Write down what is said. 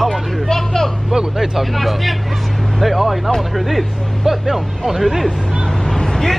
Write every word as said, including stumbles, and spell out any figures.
I want to hear. Fucked up. Fuck what they talking about. They arguing. I want to hear this. Fuck them. I want to hear this. Get.